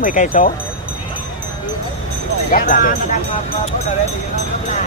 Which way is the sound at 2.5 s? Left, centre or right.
Left.